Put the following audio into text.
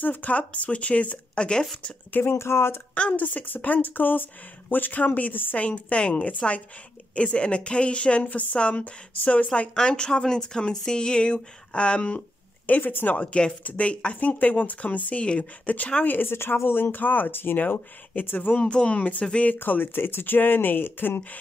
Of Cups, which is a gift giving card, and a Six of Pentacles, which can be the same thing. It's like, is it an occasion for some? So it's like, I'm traveling to come and see you. If it's not a gift, I think they want to come and see you. The Chariot is a traveling card, you know. It's a vroom vroom, it's a vehicle, it's a journey. It can,